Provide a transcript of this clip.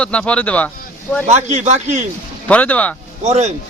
না পরে দেবা? বাকি বাকি। পরে দেবা? পরে।